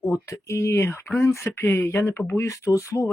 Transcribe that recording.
От, і, в принципі, я не побоюсь цього слова.